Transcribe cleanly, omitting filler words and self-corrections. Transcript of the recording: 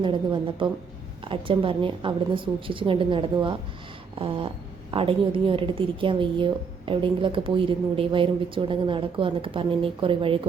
നടന്ന് വന്നപ്പം അച്ഛൻ പറഞ്ഞ് അവിടുന്ന് സൂക്ഷിച്ചും കണ്ട് നടന്നു വാ, അടങ്ങി ഒതുങ്ങി ഒരിടത്ത് ഇരിക്കാൻ വയ്യോ, എവിടെയെങ്കിലുമൊക്കെ പോയി ഇരുന്നൂടെ, വയറും വെച്ചുകൊണ്ടങ്ങ് നടക്കുക എന്നൊക്കെ പറഞ്ഞ് എന്നെ കുറേ വഴക്ക്.